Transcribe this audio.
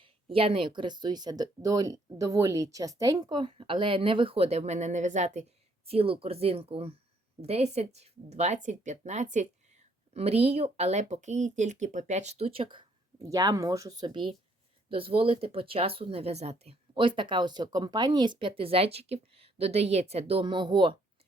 Я нею користуюся доволі частенько, але не виходить в мене нав'язати цілу корзинку 10, 20, 15. Мрію, але поки тільки по 5 штучок я можу собі дозволити по часу нав'язати. Ось така ось компанія з 5 зайчиків додається до мого.